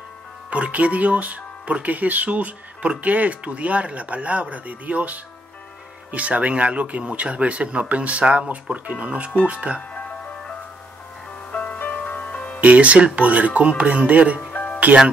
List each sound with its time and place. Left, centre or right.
0.5 s speech: right
9.8 s music: left
11.5 s music: left
12.5 s speech: right
14.5 s music: left